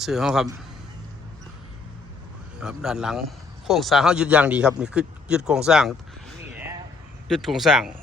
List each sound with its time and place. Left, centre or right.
0.0 s speech: centre
2.6 s speech: centre
7.3 s speech: centre